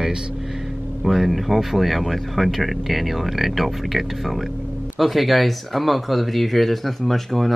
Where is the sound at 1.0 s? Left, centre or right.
Centre.